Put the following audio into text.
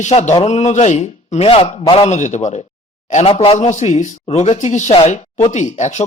চিকিৎসার ধরন অনুযায়ী মেয়াদ বাড়ানো যেতে পারে। অ্যানাপ্লাজমোসিস রোগের চিকিৎসায় প্রতি 100